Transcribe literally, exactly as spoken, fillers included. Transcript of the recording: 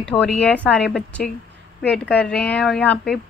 हो रही है, सारे बच्चे वेट कर रहे हैं और यहाँ पे।